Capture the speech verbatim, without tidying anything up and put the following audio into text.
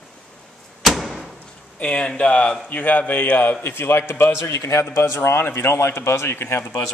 And uh, you have a, uh, if you like the buzzer, you can have the buzzer on. If you don't like the buzzer, you can have the buzzer.